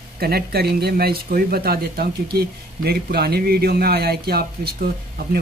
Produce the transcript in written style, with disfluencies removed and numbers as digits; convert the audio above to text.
Connect करेंगे मैं इसको भी बता देता हूँ, क्योंकि मेरी पुरानी वीडियो में आया है कि आप इसको अपने।